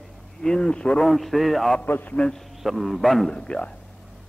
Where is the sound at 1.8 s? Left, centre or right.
Left.